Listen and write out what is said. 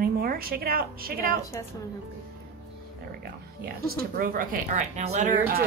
Any more? Shake it out. Shake it out. She has someone helping. There we go. Yeah, just tip her over. Okay, all right. Now let her.